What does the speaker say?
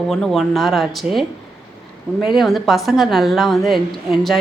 ஒவ்வொன்றும் 1 hour ஆச்சு. உண்மையிலேயே வந்து பசங்க நல்லா வந்து என்ஜாய்.